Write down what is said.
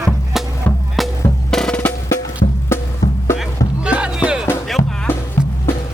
เลี้ยวขวา